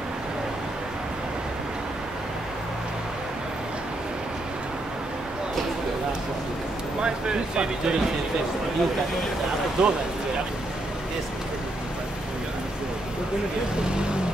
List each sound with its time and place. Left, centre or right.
7.0 s speech: right
9.8 s speech: right